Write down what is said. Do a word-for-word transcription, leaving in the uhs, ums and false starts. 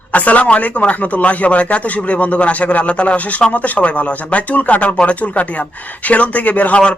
আসসালামু আলাইকুম রহমতুল্লাহি বারাকাতুহু। সুপ্রিয় বন্ধুগণ, আশা করি আল্লাহ তাআলার অশেষ রহমতে সবাই ভালো আছেন। ভাই, চুল কাটার পরে চুল কাটিয়ান সেলুন থেকে বের হওয়ার।